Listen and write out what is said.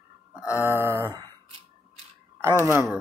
I don't remember.